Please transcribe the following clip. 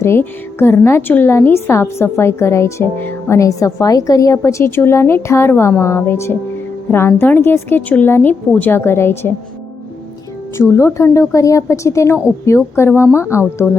ઘરના ચૂલાની સાફ સફાઈ કરાય છે અને સફાઈ કર્યા પછી ચૂલાને ઠારવામાં આવે છે. રાંધણ ગેસ કે ચૂલાની પૂજા કરાય છે. ચૂલો ઠંડો કર્યા પછી તેનો ઉપયોગ કરવામાં આવતો નથી.